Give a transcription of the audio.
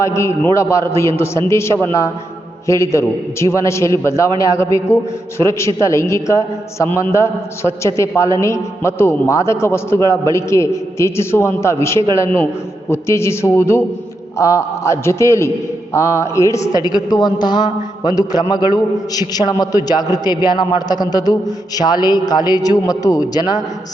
ನೋಡಬಾರದು ಎಂದು ಸಂದೇಶವನ್ನು ಹೇಳಿದರು. ಜೀವನ ಶೈಲಿ ಬದಲಾವಣೆ ಆಗಬೇಕು. ಸುರಕ್ಷಿತ ಲೈಂಗಿಕ ಸಂಬಂಧ, ಸ್ವಚ್ಛತೆ ಪಾಲನೆ ಮತ್ತು ಮಾದಕ ವಸ್ತುಗಳ ಬಳಕೆ ತ್ಯಜಿಸುವಂಥ ವಿಷಯಗಳನ್ನು ಉತ್ತೇಜಿಸುವುದು, ಜೊತೆಯಲ್ಲಿ ಏಡ್ಸ್ ತಡೆಗಟ್ಟುವಂತಹ ಒಂದು ಕ್ರಮಗಳು, ಶಿಕ್ಷಣ ಮತ್ತು ಜಾಗೃತಿ ಅಭಿಯಾನ ಮಾಡ್ತಕ್ಕಂಥದ್ದು, ಶಾಲೆ, ಕಾಲೇಜು ಮತ್ತು ಜನ.